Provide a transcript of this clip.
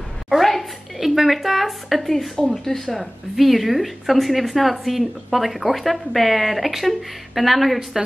Alright, ik ben weer thuis. Het is ondertussen 4 uur. Ik zal misschien even snel laten zien wat ik gekocht heb bij de Action. Ik ben daar nog eventjes.